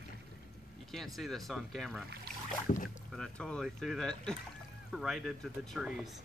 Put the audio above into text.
You can't see this on camera, but I totally threw that right into the trees.